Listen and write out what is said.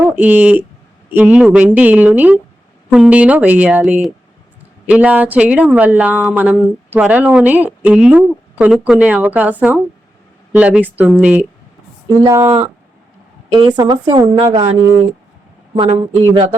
ఈ ఇల్లు, వెండి ఇల్లుని హుండీలో వెయ్యాలి. ఇలా చేయడం వల్ల మనం త్వరలోనే ఇల్లు కొనుక్కునే అవకాశం లభిస్తుంది. ఇలా ఏ సమస్య ఉన్నా కానీ మనం ఈ వ్రతం.